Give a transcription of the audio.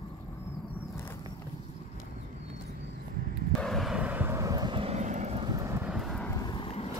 (no speech)